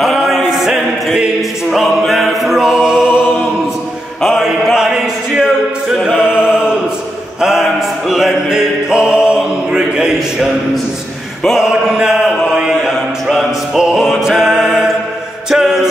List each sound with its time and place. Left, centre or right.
0.0 s a capella: centre
4.2 s mantra: centre
4.7 s music: centre
11.5 s mantra: centre
12.2 s chant: centre
12.5 s chant: centre
12.9 s a sound: centre
13.7 s music: centre